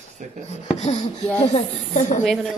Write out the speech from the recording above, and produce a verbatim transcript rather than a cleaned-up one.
Yes, with.